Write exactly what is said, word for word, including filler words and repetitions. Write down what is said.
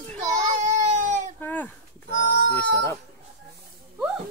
Ah, grabe, sarap.